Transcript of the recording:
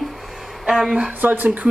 Soll es im